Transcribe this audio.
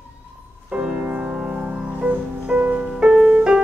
(no speech)